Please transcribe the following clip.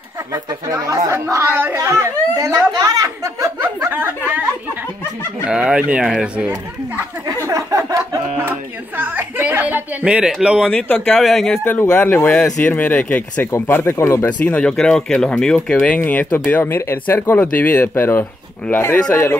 Mete freno, no pasa nada. De la cara. Ay, niña Jesús. Ay. ¿Quién sabe? Mire, lo bonito acá, vea, en este lugar, le voy a decir, mire, que se comparte con los vecinos. Yo creo que los amigos que ven estos videos, mire, el cerco los divide, pero la risa y el